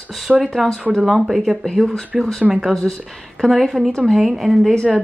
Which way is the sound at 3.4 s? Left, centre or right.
Centre.